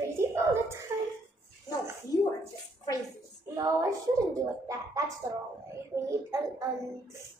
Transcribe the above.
Crazy all the time. No, you are just crazy. No, I shouldn't do it that. That's the wrong way. We need an.